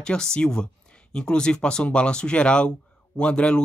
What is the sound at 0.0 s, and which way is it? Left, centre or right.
Speech, centre.